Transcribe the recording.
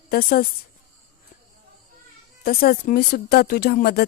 तसंच मी सुद्धा तुझ्या मदत.